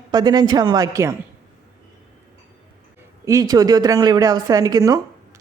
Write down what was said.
15-ാം വാക്യം. ഈ ചോദ്യോത്തരങ്ങൾ ഇവിടെ അവസാനിക്കുന്നു.